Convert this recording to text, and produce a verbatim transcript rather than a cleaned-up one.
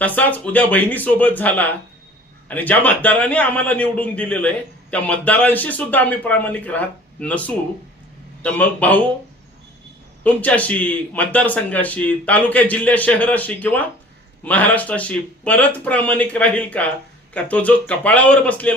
तसाच उद्या बहिणीसोबत झाला आणि ज्या मतदारांनी आम्हाला निवडून दिलेलं आहे त्या मतदारांशी सुद्धा आम्ही प्रामाणिक राहत नसू, तर मग भाऊ तुमच्याशी, मतदारसंघाशी, तालुक्या, जिल्ह्या, शहराशी किंवा महाराष्ट्राशी परत प्रामाणिक राहील का? का तो जो कपाळावर बसलेला?